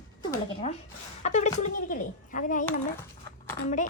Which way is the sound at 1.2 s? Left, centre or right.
Left.